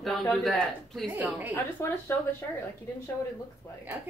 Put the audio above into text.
Don't do that. Please don't. Hey. I just want to show the shirt. Like, you didn't show what it looks like. Okay.